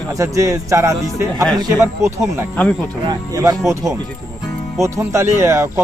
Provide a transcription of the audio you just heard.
আচ্ছা, যে চারা দিছে আপনি কি এবার প্রথম নাকি? আমি প্রথম। এবার প্রথম। কৃষিতে প্রথম। প্রথম তাহলে।